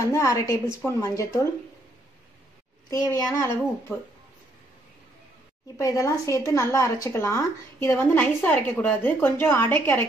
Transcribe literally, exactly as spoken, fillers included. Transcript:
வந்து அரை table spoon மஞ்சத்தூள், தேவையான அளவு உப்பு. இப்போ இதெல்லாம் சேர்த்து நல்லா அரைச்சிக்கலாம். இதை வந்து நைஸாக அரைக்கக்கூடாது, கொஞ்சம் அடைக்க அரை.